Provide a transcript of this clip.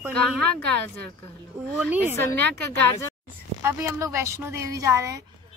कहाँ गाजर कहलो? वो नहीं है। सन्या के गाजर। अभी हम लोग वैष्णो देवी जा रहे हैं।